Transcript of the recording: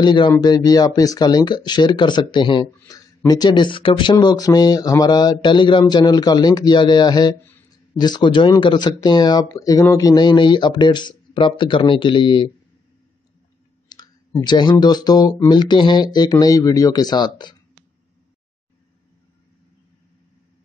Telegram पे भी आप इसका लिंक शेयर कर सकते हैं। नीचे डिस्क्रिप्शन बॉक्स में हमारा टेलीग्राम चैनल का लिंक दिया गया है, जिसको ज्वाइन कर सकते हैं आप इग्नू की नई नई अपडेट्स प्राप्त करने के लिए। जय हिंद दोस्तों, मिलते हैं एक नई वीडियो के साथ।